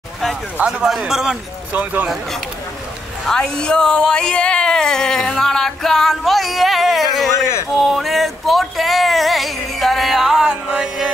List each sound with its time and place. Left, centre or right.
0.7 s a man's voice: centre
1.7 s speech: right
3.3 s speech: centre
7.7 s a sound: centre